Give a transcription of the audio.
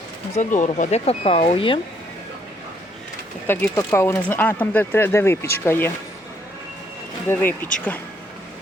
Задорого. Де какао є? Так і какао не знаю. А, там де випічка є. Де випічка.